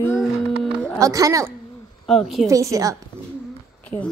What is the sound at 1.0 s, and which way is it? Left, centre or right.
Speech, centre.